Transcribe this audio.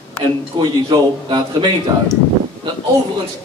En kon je zo naar het gemeentehuis. Dat overigens.